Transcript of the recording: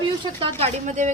येऊ शकतात गाडीमध्ये.